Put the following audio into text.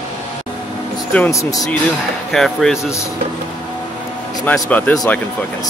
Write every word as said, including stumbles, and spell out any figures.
Just doing some seated calf raises. What's nice about this is I can fucking